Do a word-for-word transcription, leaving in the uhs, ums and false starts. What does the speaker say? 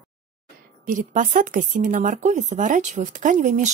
Перед посадкой семена моркови заворачиваю в тканевый мешок.